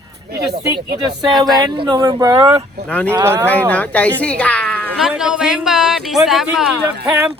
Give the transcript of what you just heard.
It's 6, it's 7 November. หนาวนี้เมืองไทยหนาวใจซี่กา Not November, December. Camp.